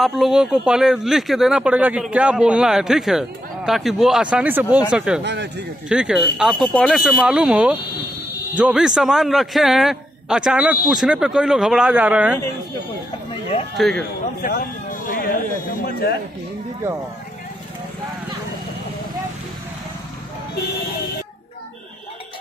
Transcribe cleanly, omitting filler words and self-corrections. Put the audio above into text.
आप लोगों को पहले लिख के देना पड़ेगा कि क्या बोलना है, ठीक है, ताकि वो आसानी से बोल सके। ठीक है, आपको पहले से मालूम हो जो भी सामान रखे हैं, अचानक पूछने पे कई लोग घबरा जा रहे हैं। ठीक है। कम से कम चम्मच है। हिंदी क्या?